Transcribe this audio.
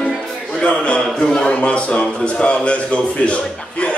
We're gonna do one of my songs. It's called Let's Go Fishing.